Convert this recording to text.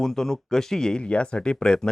गुंतवणूक कशी येईल यासाठी प्रयत्न.